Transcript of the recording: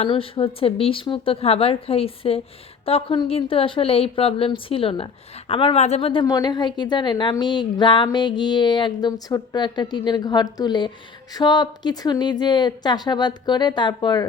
মানুষ হচ্ছে বিষমুক্ত খাবার খাইছে, তখন কিন্তু আসলে এই প্রবলেম ছিল না। আমার মাঝে মধ্যে মনে হয় কি জানেন, আমি গ্রামে গিয়ে একদম ছোট্ট একটা টিনের ঘর তুলে সব কিছু নিজে চাষাবাদ করে তারপর।